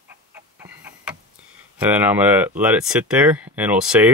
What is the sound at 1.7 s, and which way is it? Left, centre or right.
Speech, centre.